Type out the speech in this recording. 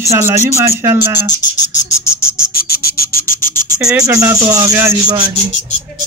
माशाल्लाह जी माशाल्लाह, एक अंडा तो आ गया जी बाजी।